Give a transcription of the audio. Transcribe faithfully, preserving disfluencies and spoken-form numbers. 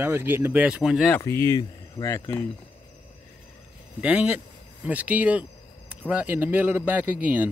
I was getting the best ones out for you, raccoon. Dang it, mosquito right in the middle of the back again.